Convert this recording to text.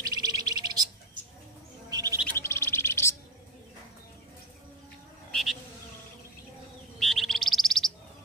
(no speech)